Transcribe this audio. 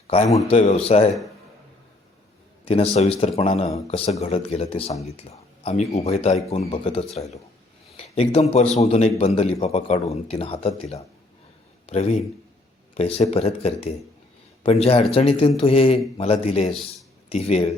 काय म्हणतोय व्यवसाय? तिनं सविस्तरपणानं कसं घडत गेलं ते सांगितलं. आम्ही उभयता ऐकून बघतच राहिलो. एकदम पर्समधून एक बंद लिफाफा काढून तिनं हातात दिला. प्रवीण, पैसे परत करते, पण ज्या अडचणीतून तू हे मला the less ती वेळ.